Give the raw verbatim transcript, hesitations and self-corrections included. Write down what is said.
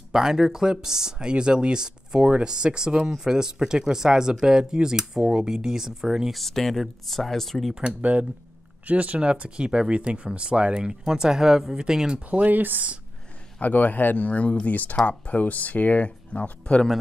Binder clips, I use at least four to six of them for this particular size of bed. Usually four will be decent for any standard size three D print bed. Just enough to keep everything from sliding. Once I have everything in place, I'll go ahead and remove these top posts here, and I'll put them in